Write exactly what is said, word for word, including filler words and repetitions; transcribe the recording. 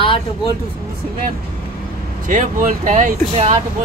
आठ वोल्ट उसमें छह वोल्ट है, इसमें आठ वोल्ट।